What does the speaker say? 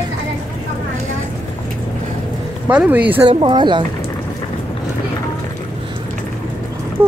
Mali mo, isa lang pangalan.